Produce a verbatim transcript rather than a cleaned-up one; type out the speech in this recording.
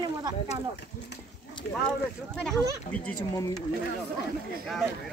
Busy छु mummy.